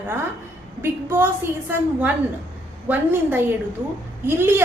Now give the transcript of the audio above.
Big boss season 1 ಇಂದ ಹಿಡಿದು ಇಲ್ಲಿ.